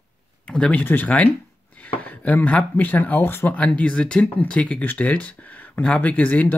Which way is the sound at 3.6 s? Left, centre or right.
Centre.